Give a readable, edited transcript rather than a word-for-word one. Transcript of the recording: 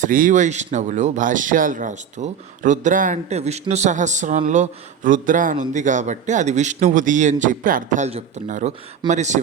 శ్రీ వైష్ణవులు భాష్యాలు రాస్తూ రుద్ర అంటే విష్ణు సహస్రంలో రుద్ర అని ఉంది కాబట్టి అది విష్ణువుది అని చెప్పి అర్థాలు చెప్తున్నారు. మరి.